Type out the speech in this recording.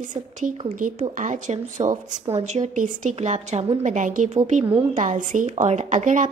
सब ठीक होंगे। तो आज हम सॉफ्ट, स्पॉन्जी और टेस्टी गुलाब जामुन बनाएंगे, वो भी मूंग दाल से। और अगर आप